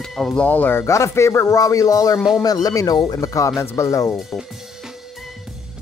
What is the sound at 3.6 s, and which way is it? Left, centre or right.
Speech, left.